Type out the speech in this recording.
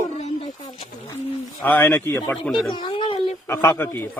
ఆయనకి పట్టుకుంటాడు, ఆ కాకకి.